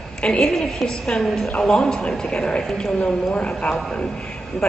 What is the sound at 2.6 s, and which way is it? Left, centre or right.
Speech, centre.